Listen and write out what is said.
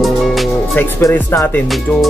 Sa experience natin, medyo